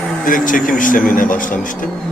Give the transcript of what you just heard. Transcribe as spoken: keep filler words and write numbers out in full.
Direkt çekim işlemine başlamıştı.